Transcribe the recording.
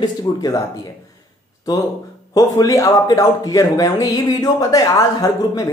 Distribute की जाती है। तो होपफुली अब आपके डाउट क्लियर हो गए होंगे। ये वीडियो पता है आज हर ग्रुप में।